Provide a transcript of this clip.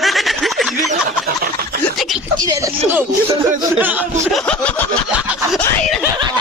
Teka lang, tsinelas ko. Ay!